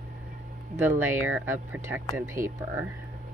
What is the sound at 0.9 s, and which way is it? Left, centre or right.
Speech, centre.